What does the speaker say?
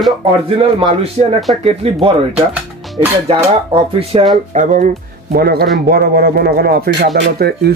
হলো original Malaysian একটা kettle বড়। এটা এটা যারা অফিসিয়াল এবং মনে করেন বড় বড় মনে করেন অফিস আদালতে ইউজ।